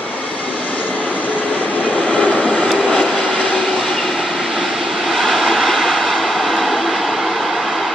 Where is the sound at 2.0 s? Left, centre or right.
Left.